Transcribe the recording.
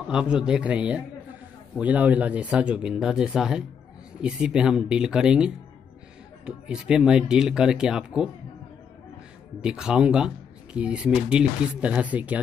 आप जो देख रहे हैं ये उजला उजला जैसा जो बिंदा जैसा है, इसी पे हम डील करेंगे। तो इस पे मैं डील करके आपको दिखाऊंगा कि इसमें डील किस तरह से किया।